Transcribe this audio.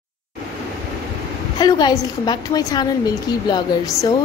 Hello guys, welcome back to my channel Milky Vlogger. So